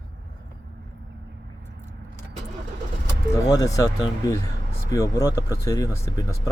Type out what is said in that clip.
Заводиться автомобіль з півоборота, працює рівно, стабільно, справно.